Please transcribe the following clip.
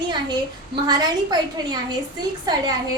आहे, महाराणी पैठणी आहे, सिल्क साड्या आहे.